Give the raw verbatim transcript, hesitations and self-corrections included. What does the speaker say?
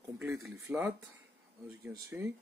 Completely flat, as you can see.